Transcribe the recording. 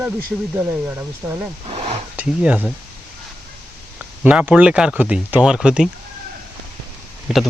বিশ্ববিদ্যালয় এটা, বুঝতে পারলেন? ঠিকই আছে, না পড়লে কার ক্ষতি? তোমার ক্ষতি। এটা তো।